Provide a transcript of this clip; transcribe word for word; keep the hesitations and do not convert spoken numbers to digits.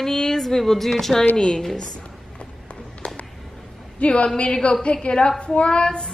Chinese, we will do Chinese. Do you want me to go pick it up for us?